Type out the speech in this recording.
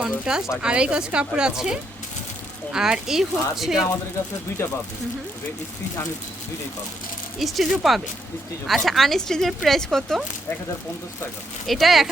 Contrast 2.5 গজ কাপড় আছে। আর এই হচ্ছে আমাদের কাছে দুইটা পাবে, স্টিচ আমি দুইটাই পাবো, স্টিচও পাবে। আচ্ছা, আনস্টিচের প্রাইস কত? 1050 টাকা। এটা।